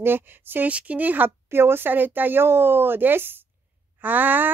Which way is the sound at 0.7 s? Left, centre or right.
Right.